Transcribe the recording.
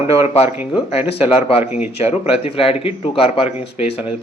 Level parking and cellar parking ఇచ్చారు. ప్రతి ఫ్లాట్కి 2 car parking space అనేది.